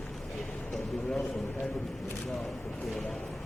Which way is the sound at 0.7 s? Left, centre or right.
Centre.